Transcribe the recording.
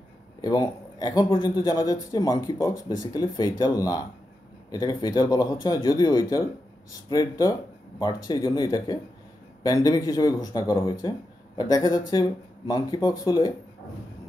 এবং এখন পর্যন্ত জানা যাচ্ছে যে monkey pox basically fatal না, এটাকে ফেটাল বলা হচ্ছে না, যদিও এটার স্প্রেডটা বাড়ছে, এই জন্য এটাকে প্যান্ডেমিক হিসেবে ঘোষণা করা হয়েছে। আর দেখা যাচ্ছে মাঙ্কি পক্স হলে